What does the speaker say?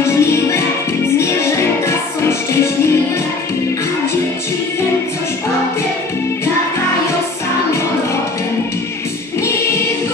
Możliwe, zwierzęta są szczęśliwe, a dzieci wiem coś o tym, latają samolotem. Nic.